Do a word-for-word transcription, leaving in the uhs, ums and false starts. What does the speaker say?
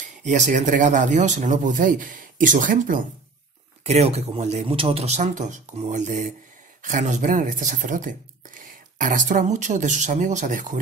Ella se había entregada a Dios en el Opus Dei y su ejemplo, creo que como el de muchos otros santos, como el de Janos Brenner, este sacerdote, arrastró a muchos de sus amigos a descubrir.